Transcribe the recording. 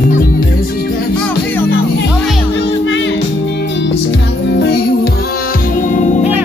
The message that he's giving me, it's got me wild.